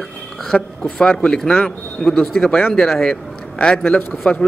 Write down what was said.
ख़त कुफ़्फ़ार को लिखना उनको दोस्ती का पैगाम देना है। आयत में लफ्ज़ कुफ़्फ़ार।